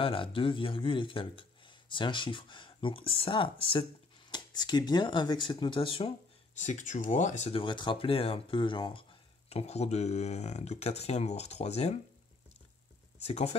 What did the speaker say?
À 2, et quelques. C'est un chiffre. Donc ça, ce qui est bien avec cette notation, c'est que tu vois, et ça devrait te rappeler un peu genre ton cours de quatrième voire troisième, c'est qu'en fait,